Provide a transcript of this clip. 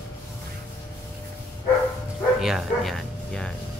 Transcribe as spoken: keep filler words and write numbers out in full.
Yan, yan, yan.